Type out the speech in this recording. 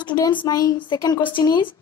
Students, my second question is,